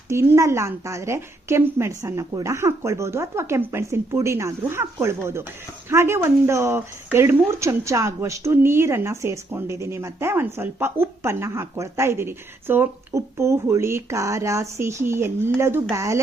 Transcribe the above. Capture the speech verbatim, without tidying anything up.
ತಿನ್ನಲ್ಲ ಅಂತಾದರೆ ಕೆಂಪು ಮೆಣಸನ್ನು ಕೂಡ ಹಾಕ್ಕೊಳ್ಬೋದು, ಅಥವಾ ಕೆಂಪು ಮೆಣಸಿನ ಪುಡಿನಾದರೂ ಹಾಕ್ಕೊಳ್ಬೋದು. ಹಾಗೆ ಒಂದು ಎರಡು ಮೂರು ಚಮಚ ಆಗುವಷ್ಟು ನೀರನ್ನು ಸೇರಿಸ್ಕೊಂಡಿದ್ದೀನಿ ಮತ್ತು ಒಂದು ಸ್ವಲ್ಪ ಉಪ್ಪನ್ನು ಹಾಕ್ಕೊಳ್ತಾ ಇದ್ದೀನಿ. ಸೊ ಉಪ್ಪು, ಹುಳಿ, ಖಾರ, ಸಿಹಿ ಎಲ್ಲದೂ ಬ್ಯಾಲೆನ್ಸ್.